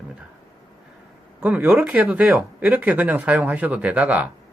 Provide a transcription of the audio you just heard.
그럼 이렇게 해도 돼요. 이렇게 그냥 사용하셔도 되다가.